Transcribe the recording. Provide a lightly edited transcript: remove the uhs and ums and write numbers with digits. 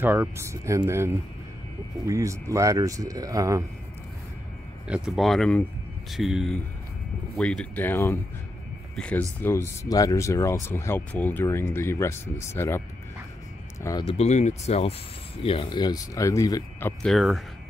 Tarps, and then we use ladders at the bottom to weight it down, because those ladders are also helpful during the rest of the setup. The balloon itself, yeah, as I leave it up there.